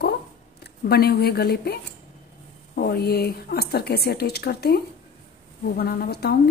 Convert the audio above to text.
बने हुए गले पे और ये अस्तर कैसे अटैच करते हैं वो बनाना बताऊंगी।